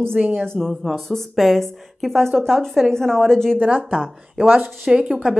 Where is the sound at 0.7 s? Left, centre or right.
Centre.